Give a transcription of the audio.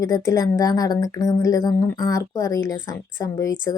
ജീവിതത്തിൽ എന്താ നടന്നിക്കണെന്നുള്ളതൊന്നും ആർക്കും അറിയില്ല സംഭവിച്ചത്.